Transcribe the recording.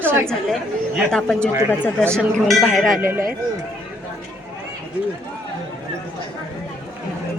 दर्शन झाले. आता आपण ज्योतिबाचं दर्शन घेऊन बाहेर आलेलो आहे.